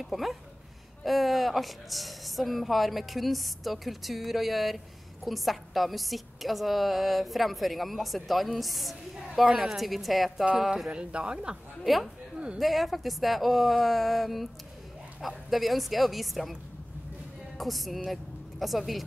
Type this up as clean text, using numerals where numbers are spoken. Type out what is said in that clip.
På med. Alt som har med kunst og kultur å gjøre. Konserter, musikk, altså fremføring av masse dans, barneaktiviteter. Kulturell dag, da. Ja, det er faktisk det. Og ja, det vi ønsker er å vise fram hvordan, altså.